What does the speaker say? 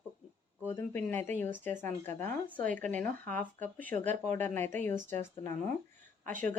గోధుమ పిండిని అయితే యూస్ చేశాను కదా, సో ఇక్కడ నేను half cup sugar పౌడర్ని అయితే యూస్ చేస్తున్నాను. ఆ షుగర్